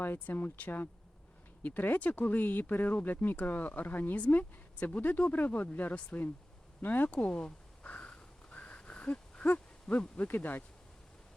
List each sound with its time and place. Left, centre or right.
0.3 s speech: left
7.1 s speech: left
7.9 s a sound: left
9.9 s speech: centre
10.2 s speech: left